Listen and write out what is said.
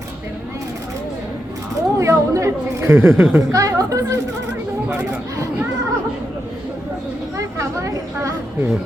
때문에. 오, 야, 오늘 되게 볼까요? 사람이 너무 많아. 빨리 가봐야겠다. 응.